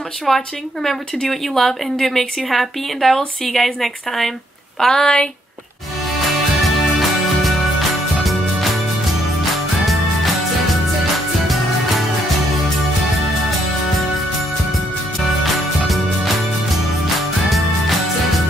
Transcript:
Much for watching. Remember to do what you love and do what makes you happy, and I will see you guys next time. Bye!